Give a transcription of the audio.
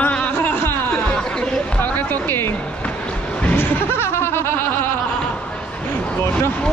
Tak pakai stoking. Bodoh.